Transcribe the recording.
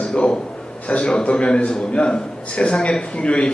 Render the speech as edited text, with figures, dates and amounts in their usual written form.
도 사실 어떤 면에서 보면 세상의 풍조에.